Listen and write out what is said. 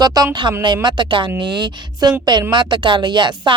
ก็ต้องทำในมาตรการนี้ ซึ่งเป็นมาตรการระยะสั้น